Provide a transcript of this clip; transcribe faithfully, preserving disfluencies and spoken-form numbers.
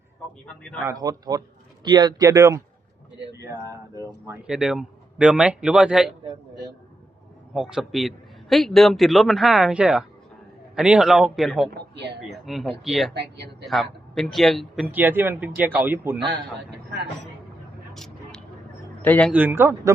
ก็มีบ้างนิดหน่อย อ่าทดทดเกียร์เกียร์เดิม เกียร์เดิมไหม เกียร์เดิม เดิมไหมหรือว่าใช้ เดิมเดิม หก speed เฮ้ยเดิมติดรถมันห้าไม่ใช่เหรอ อันนี้เราเปลี่ยนหก เกียร์ อืมหกเกียร์ แต่เกียร์ ครับ เป็นเกียร์เป็นเกียร์ที่มันเป็นเกียร์เก่าญี่ปุ่นเนาะ อ่าห้า แต่อย่างอื่นก็